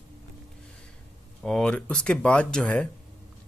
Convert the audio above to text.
और उसके बाद जो है।